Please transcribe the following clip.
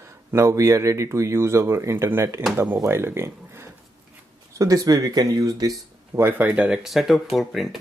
Now we are ready to use our internet in the mobile again. So this way we can use this Wi-Fi Direct setup for printing.